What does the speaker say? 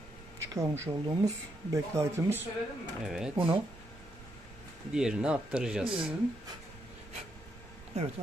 Çıkarmış olduğumuz backlight'ımız. Evet. Bunu diğerine aktaracağız. Evet.